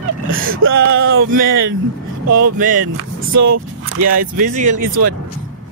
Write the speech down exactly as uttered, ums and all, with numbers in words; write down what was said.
Oh man, oh man. So yeah, it's basically, it's what.